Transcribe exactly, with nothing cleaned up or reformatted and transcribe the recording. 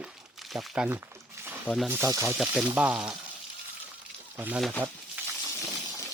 จับกัน ตอนนั้นเขาเขาจะเป็นบ้า ตอนนั้นแหละครับ